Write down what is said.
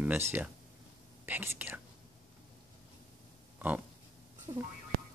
Miss ya. Pancakes, get him. Oh.